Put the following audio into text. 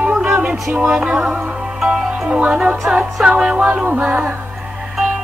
Mugambe nti wano wano tata we waluma.